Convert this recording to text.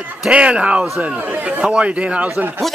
Danhausen. How are you, Danhausen? Who